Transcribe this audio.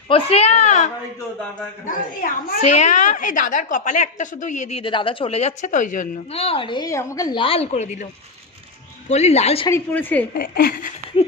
ও শ্রেয়া, শ্রেয়া, এই দাদার কপালে একটা শুধু ইয়ে দিয়ে দে, দাদা চলে যাচ্ছে তো ওই জন্য। আরে আমাকে লাল করে দিল, বলি লাল শাড়ি পরেছে।